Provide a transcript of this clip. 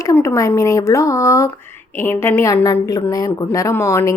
Welcome to my mini vlog. ఏంటండి అన్నంట్లు ఉన్నాయి అనుకుంటున్నారా? మార్నింగ్.